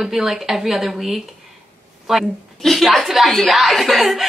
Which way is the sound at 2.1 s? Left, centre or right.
Centre.